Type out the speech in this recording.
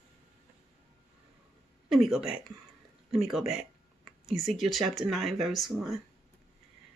Let me go back. Let me go back. Ezekiel chapter 9, verse 1.